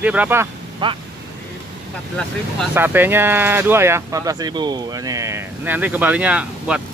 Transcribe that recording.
Ini berapa, Pak? 14.000, Pak. Satenya 2 ya, 14.000. Ini nanti kembalinya buat